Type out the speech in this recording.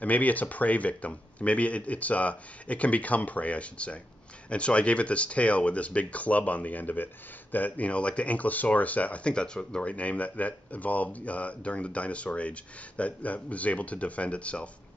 And maybe it's a prey victim. Maybe it can become prey, I should say. And so I gave it this tail with this big club on the end of it that, you know, like the Ankylosaurus, that I think that's the right name, that evolved during the dinosaur age, that was able to defend itself.